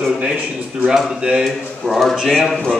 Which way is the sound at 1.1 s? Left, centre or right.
Right.